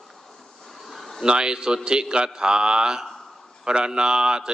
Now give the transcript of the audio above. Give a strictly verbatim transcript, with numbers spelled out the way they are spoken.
ในสุทธิกถา พรรณนา